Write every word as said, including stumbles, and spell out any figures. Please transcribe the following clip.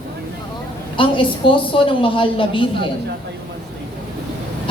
Ang esposo ng mahal na Birhen.